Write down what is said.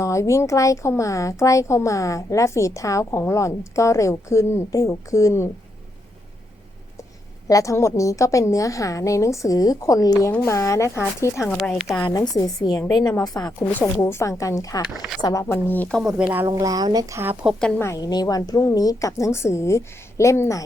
อยวิ่งใกล้เข้ามาใกล้เข้ามา และฝีเท้าของหล่อนก็เร็วขึ้นเร็วขึ้น และทั้งหมดนี้ก็เป็นเนื้อหาในหนังสือคนเลี้ยงม้านะคะ ที่ทางรายการหนังสือเสียงได้นำมาฝากคุณผู้ชมคุณผู้ฟังกันค่ะสำหรับวันนี้ก็หมดเวลาลงแล้วนะคะ พบกันใหม่ในวันพรุ่งนี้กับหนังสือเล่มไหน